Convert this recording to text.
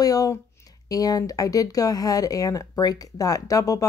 And I did go ahead and break that double